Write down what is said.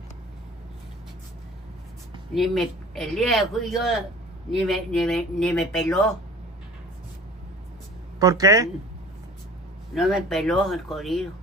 El día que fui yo, ni me peló. ¿Por qué? No me peló el jodido.